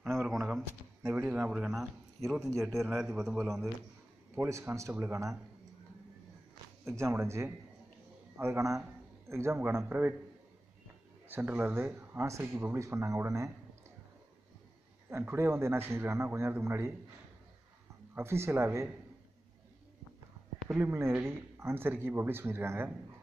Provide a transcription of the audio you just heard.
அனைவருக்கும் வணக்கம். இந்த வீடியோவில் என்ன போட்டிருக்கேன்னா, 25/8/2019 வந்து போலீஸ் கான்ஸ்டபிளுக்கான எக்ஸாம் முடிஞ்சு அதுக்கான எக்ஸாமுக்கான ப்ரைவேட் சென்டர்லேருந்து answer key publish பண்ணாங்க உடனே. டுடே வந்து என்ன செஞ்சுருக்காங்கன்னா, கொஞ்ச நேரத்துக்கு முன்னாடி அஃபிஷியலாகவே preliminary answer key publish பண்ணியிருக்காங்க.